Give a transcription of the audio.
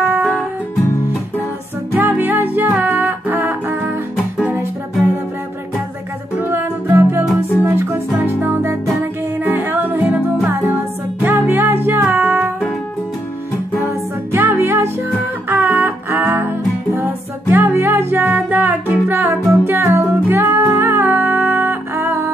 Ela só quer viajar. Da pra praia, da praia pra casa, da casa pro lar, no drop alucinante, constante, da onda eterna que reina ela no reino do mar. Ela só quer viajar. Ela só quer viajar. Ela só quer viajar daqui pra qualquer lugar.